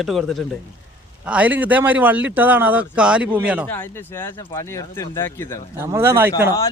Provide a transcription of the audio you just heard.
കൊടുത്തിട്ടുണ്ട്. അതിൽ ഇതേമാതിരി വള്ളിട്ടതാണോ അതോ കാലി ഭൂമിയാണോ? അതിന്റെ ശേഷം പണിയെടുത്ത് ഉണ്ടാക്കിയതാണ്. നമ്മളിതാ നയിക്കണം.